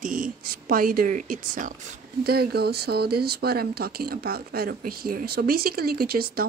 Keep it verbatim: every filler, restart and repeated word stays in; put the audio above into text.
the spider itself. There you go. So this is what I'm talking about right over here. So basically you could just download